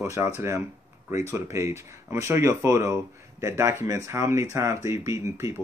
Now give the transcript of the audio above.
Shout out to them. Great Twitter page. I'm going to show you a photo that documents how many times they've beaten people.